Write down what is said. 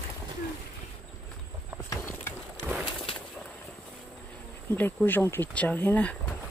Đây cô rong chỉ chờ thế nè.